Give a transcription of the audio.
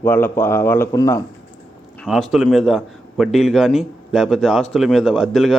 వాళ్ళకున్న ఆస్తుల మీద వడ్డీలు కానీ లేకపోతే ఆస్తుల మీద అద్దెలు.